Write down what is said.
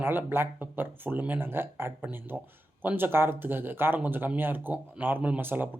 அதனால் black pepper ஃபுல்லுமே நாங்கள் ஆட் பண்ணியிருந்தோம். கொஞ்சம் காரத்துக்காக, காரம் கொஞ்சம் கம்மியாக இருக்கும் நார்மல் மசாலா.